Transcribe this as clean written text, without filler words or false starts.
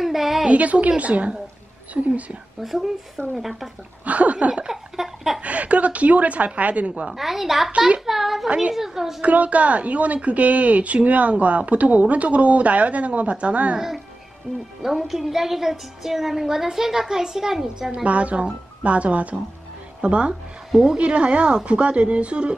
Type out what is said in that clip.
이게 속임수야. 속임수야. 속임수는 나빴어. 그러니까 기호를 잘 봐야 되는 거야. 아니, 나빴어. 아니, 속임수. 그러니까 이거는 그게 중요한 거야. 보통은 오른쪽으로 나열되는 것만 봤잖아. 너무 긴장해서 집중하는 거는 생각할 시간이 있잖아. 맞아. 맞아, 맞아. 여봐. 모으기를 하여 9가 되는 수를.